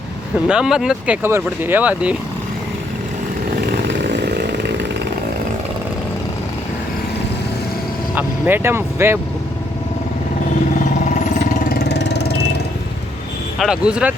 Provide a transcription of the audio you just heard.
નામમાં જ નથી કઈ ખબર પડતી, રહેવા દે. આ મેડમ વેબ આપણા ગુજરાત.